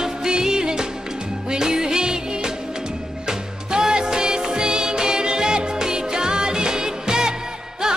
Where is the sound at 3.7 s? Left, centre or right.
Right.